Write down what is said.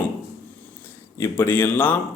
இப்படியெல்லாம்.